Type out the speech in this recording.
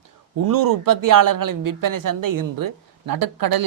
உள்ளூர் உற்பத்தியாளர்களின் விற்பனை சந்தை இன்று நடுக்கடலில்.